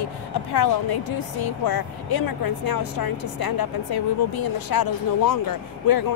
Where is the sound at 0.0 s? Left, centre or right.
Left.